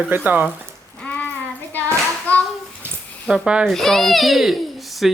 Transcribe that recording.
ไปต่อ ไปต่อกล่อง ต่อไปกล่องที่